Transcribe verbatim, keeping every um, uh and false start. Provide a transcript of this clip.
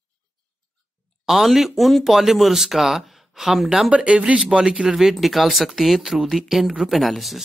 Only उन polymers का हम number average molecular weight निकाल सकते हैं through the end group analysis.